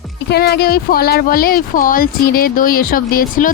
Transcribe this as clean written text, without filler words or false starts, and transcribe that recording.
এখানে আগে ওই ফলার বলে ওই ফল, চিঁড়ে, দই এসব দিয়েছিল।